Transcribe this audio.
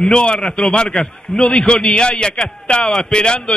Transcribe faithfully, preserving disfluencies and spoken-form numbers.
No arrastró marcas, no dijo ni ay, acá estaba esperando.